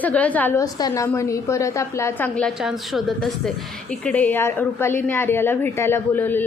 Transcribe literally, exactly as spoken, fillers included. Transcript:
सगळं चालू असताना मनी परत आपला चांगला चान्स शोधत असते. इकडे या रुपालीने आर्याला भेटायला बोलवलेलं.